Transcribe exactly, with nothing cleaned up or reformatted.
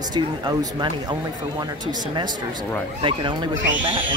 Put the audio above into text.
Student owes money only for one or two semesters. Right. They can only withhold that.